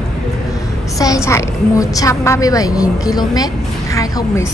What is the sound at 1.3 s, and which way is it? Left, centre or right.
A woman's voice, centre.